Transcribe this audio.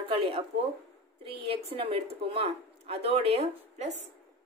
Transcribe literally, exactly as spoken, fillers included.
நாற்காலி. அப்போது three X நம்ம எடுத்துப்போமா? அதோடைய ப்ளஸ்.